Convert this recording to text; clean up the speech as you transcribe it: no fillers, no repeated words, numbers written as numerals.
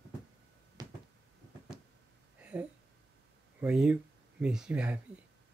Hey, what you makes you happy?